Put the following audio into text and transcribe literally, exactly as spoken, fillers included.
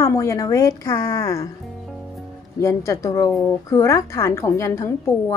โมยนเวทค่ะ ยันจตุโรคือรากฐานของยันทั้งปวง